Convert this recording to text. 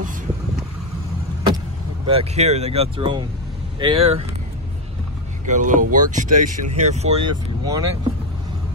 Back here, they got their own air. Got a little workstation here for you if you want it.